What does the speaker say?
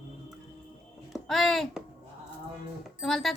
अय, तुम्हाला.